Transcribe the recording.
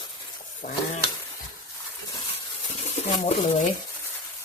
ว้าว เนี่ยหมดเลย